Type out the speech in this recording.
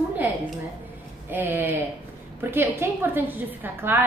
Mulheres, né? Porque o que é importante de ficar claro